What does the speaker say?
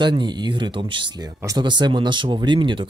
И игры в том числе. А что касаемо нашего времени, то